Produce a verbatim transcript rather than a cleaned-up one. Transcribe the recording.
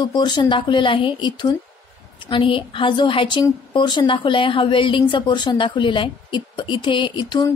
Portion दाखवलेला आहे इथून आणि हा जो हॅचिंग पोर्शन दाखवला आहे, हा वेल्डिंगचा पोर्शन दाखवलेला आहे. इथे इथून.